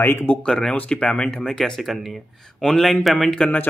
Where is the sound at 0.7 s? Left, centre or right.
Left.